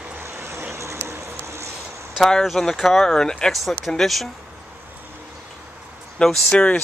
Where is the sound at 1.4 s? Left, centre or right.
Right.